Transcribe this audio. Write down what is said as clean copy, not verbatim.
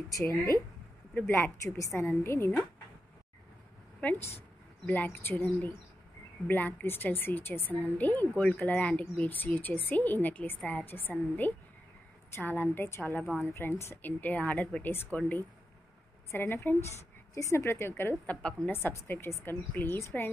చేయండి. ఇప్పుడు బ్లాక్ చూపిస్తానండి నేను ఫ్రెండ్స్. బ్లాక్ చూడండి, black crystals use చేశానండి. Gold colour antique beads use చేసి ఈ నెక్లెస్ తయారు చేశానండి. చాలా అంటే చాలా బాగుంది ఫ్రెండ్స్. అంటే ఆర్డర్ పెట్టేసుకోండి, సరేనా ఫ్రెండ్స్? చూసిన ప్రతి ఒక్కరు తప్పకుండా సబ్స్క్రైబ్ చేసుకోండి ప్లీజ్ ఫ్రెండ్స్.